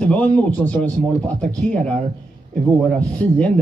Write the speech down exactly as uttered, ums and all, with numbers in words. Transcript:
Vara en motståndsrörelse som håller på att attackerar våra fiender.